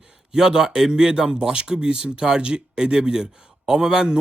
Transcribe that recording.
Ya da NBA'den başka bir isim tercih edebilir. Ama ben